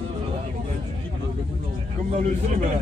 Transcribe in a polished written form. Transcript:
Comme dans le film.